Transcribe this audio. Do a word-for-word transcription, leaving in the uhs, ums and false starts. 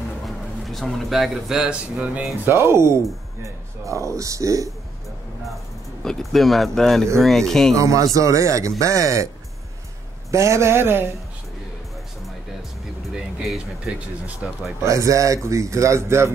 Do something on the back of the vest, you know what I mean? Dope. Yeah. So oh shit. Look at them out there in the Grand Canyon. Oh my soul, they acting bad. Bad, bad, bad. So, yeah, like something like that. Some people do their engagement pictures and stuff like that. Exactly, because that's definitely.